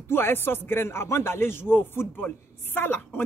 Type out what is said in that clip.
Tout à sauce graine avant d'aller jouer au football. Ça là, on